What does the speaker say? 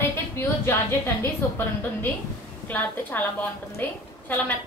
అయితే pure georgette అండి, super ఉంటుంది క్లాత్, చాలా బాగుంటుంది, చాలా.